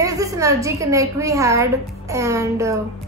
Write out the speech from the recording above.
There's this energy connect we had, and